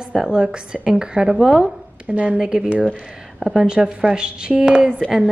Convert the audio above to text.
That looks incredible. And then they give you a bunch of fresh cheese, and